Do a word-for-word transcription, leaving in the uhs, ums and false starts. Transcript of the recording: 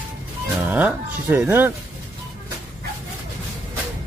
자, 시세는.